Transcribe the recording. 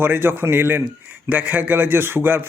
ঘরে যখন এলেন, দেখা গেল যে সুগার।